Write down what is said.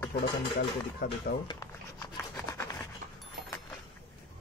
थोड़ा सा निकाल के दिखा देता हूँ।